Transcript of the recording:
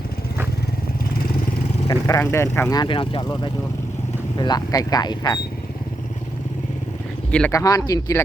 ฉันกำลังเดินเข้างานพี่น้อง จอดรถไว้อยู่เวลาไกลๆ ค่ะ กินแล้วก็ฮ้อน กินแล้ว